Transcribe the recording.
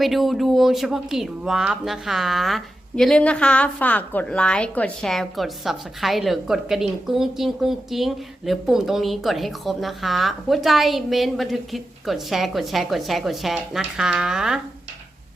ไปดูดวงเฉพาะกิจวาร์ปนะคะ อย่าลืมนะคะ ฝากกดไลค์ กดแชร์ กด Subscribe หรือกดกระดิ่งกุ้งกิ้งกุ้งกิ้ง หรือปุ่มตรงนี้กดให้ครบนะคะ หัวใจเม้นบันทึกคลิปกดแชร์ กดแชร์ กดแชร์ กดแชร์นะคะ